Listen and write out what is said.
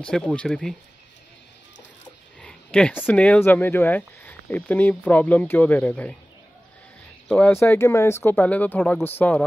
मुझसे पूछ रही थी कि स्नेल्स हमें जो है इतनी प्रॉब्लम क्यों दे रहे थे। तो ऐसा है कि मैं इसको पहले तो थोड़ा गुस्सा हो रहा।